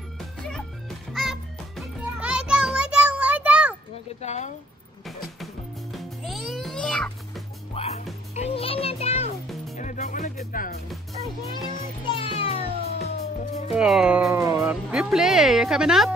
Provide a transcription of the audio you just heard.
Up. Lie down, lie down, lie down. You want to get down? Okay. Yeah. Wow. I can't down. And I don't want to get down. I can't down. Oh, we play. You coming up?